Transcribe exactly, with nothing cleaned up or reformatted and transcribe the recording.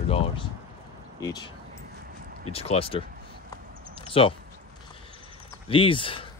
Dollars each, each cluster. So these.